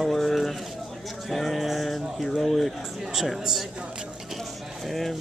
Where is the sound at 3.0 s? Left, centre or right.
Centre.